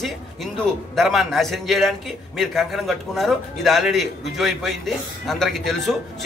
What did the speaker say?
హిందూ ధర్మాన్ని నాశనం చేయడానికి మీరు కంకణం కట్టుకున్నారు. ఇది ఆల్రెడీ రుజువు అయిపోయింది, అందరికీ తెలుసు.